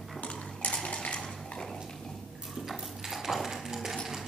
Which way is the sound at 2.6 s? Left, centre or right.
Centre.